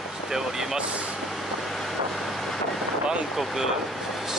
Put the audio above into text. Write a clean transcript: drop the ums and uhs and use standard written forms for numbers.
来ております。バンコク。